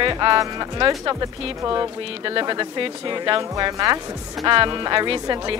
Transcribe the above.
Most of the people we deliver the food to don't wear masks. I recently